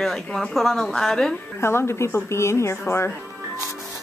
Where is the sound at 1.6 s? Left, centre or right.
Left.